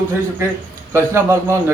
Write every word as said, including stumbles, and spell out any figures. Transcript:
થઈ શકે. કચ્છના ભાગમાં.